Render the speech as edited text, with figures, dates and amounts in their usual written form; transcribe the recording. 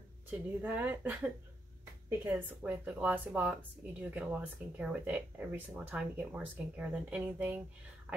To do that because with the Glossybox, you do get a lot of skincare with it. Every single time you get more skincare than anything.